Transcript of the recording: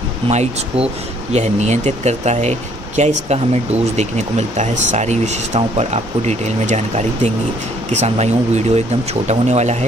Mites को यह नियंत्रित करता है, क्या इसका हमें डोज देखने को मिलता है, सारी विशेषताओं पर आपको डिटेल में जानकारी देंगे। किसान भाइयों, वीडियो एकदम छोटा होने वाला है।